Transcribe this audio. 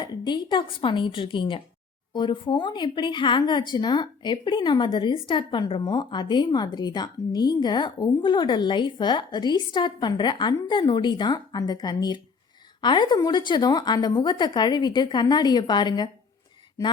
Detox பண்ணிட்டு இருக்கீங்க. ஒரு ஃபோன் எப்படி ஹேங் ஆச்சுன்னா எப்படி நம்ம அதை ரீஸ்டார்ட் பண்ணுறோமோ அதே மாதிரி தான் நீங்கள் உங்களோட லைஃப்பை ரீஸ்டார்ட் பண்ணுற அந்த நொடி தான் அந்த கண்ணீர். அழுது முடிச்சதும் அந்த முகத்தை கழுவிட்டு கண்ணாடியை பாருங்க. நான்.